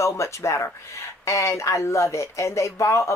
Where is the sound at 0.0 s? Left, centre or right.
Left.